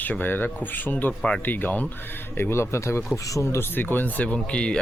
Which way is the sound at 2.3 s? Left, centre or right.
Left.